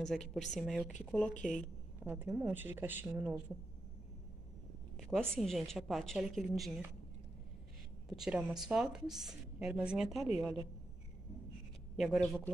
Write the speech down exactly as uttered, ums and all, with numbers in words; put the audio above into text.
Aqui por cima eu que coloquei. Ela tem um monte de cachinho novo. Ficou assim, gente, a Paty, olha que lindinha. Vou tirar umas fotos. A irmãzinha tá ali, olha. E agora eu vou colocar.